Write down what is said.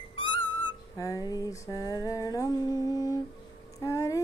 Hari Sharanam Hari.